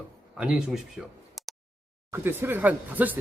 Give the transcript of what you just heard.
안녕히 주무십시오. 그때 새벽 한 5시.